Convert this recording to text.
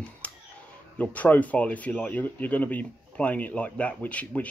your profile, if you like. You're going to be playing it like that, which